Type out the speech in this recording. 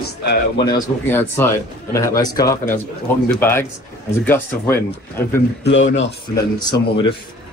When I was walking outside and I had my scarf and I was holding the bags, there was a gust of wind. It had been blown off and then someone would have